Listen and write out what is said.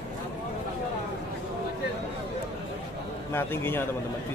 Nah, tingginya teman-teman.